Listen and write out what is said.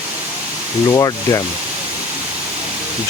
Lower dam.